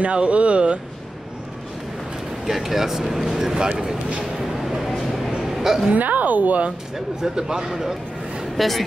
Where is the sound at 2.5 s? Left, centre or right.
Centre.